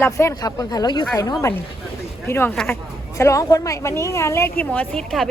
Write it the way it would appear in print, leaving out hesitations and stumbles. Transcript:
รับแฟนคลับก่อนค่ะแล้วอยู่ใส่นอกบัดนี้ พี่น้องค่ะฉลองคนใหม่วันนี้งานแรกที่หมอชิดค่ะ.